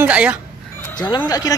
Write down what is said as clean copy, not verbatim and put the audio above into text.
Enggak ya? Jalan enggak kira?